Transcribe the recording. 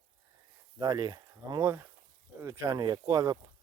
Далі амур, звичайно, є короп.